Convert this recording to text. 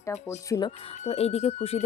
করছিল। তো এইদিকে খুশি।